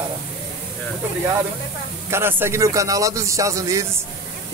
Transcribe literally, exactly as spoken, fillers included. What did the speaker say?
Muito obrigado. O cara segue meu canal lá dos Estados Unidos.